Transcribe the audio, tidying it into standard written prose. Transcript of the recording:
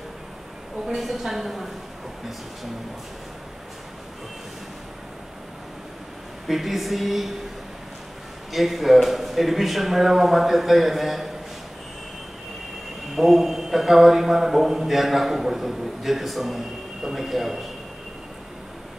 1996માં. 1996માં. PTC એક admission મેળવવા માટે થઈ અને બહુ ટકાવારીમાં ને બહુ ધ્યાન રાખવું પડતું હતું જે તે સમયે, તમને ખ્યાલ હશે.